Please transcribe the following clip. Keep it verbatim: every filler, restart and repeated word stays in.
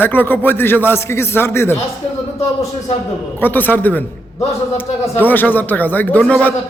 এক লক্ষ পঁয়ত্রিশ হাজার। আজকে কিছু ছাড় দিয়ে দেন। আজকের জন্য তো অবশ্যই ছাড় দেবো। কত ছাড় দেবেন? দশ হাজার টাকা ছাড়। দশ হাজার টাকা। যাই, ধন্যবাদ।